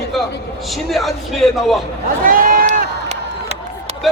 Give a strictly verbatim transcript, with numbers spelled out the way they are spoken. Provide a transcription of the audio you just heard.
신의 한수에 나와.